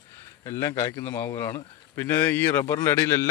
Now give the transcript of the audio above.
എല്ലാം കായ്ക്കുന്ന മാവുകളാണ്. പിന്നെ ഈ റബ്ബറിന്റെ ഇടയിലെല്ലാം.